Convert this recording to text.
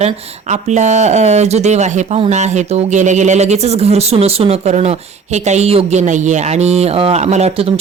आपला जो देव आहे, पाहुणा आहे, तो गेल्या गेल्या लगेचच घर सुनं सुनं करणं हे काही योग्य नाही आहे. आणि मला वाटतं तुमच्या.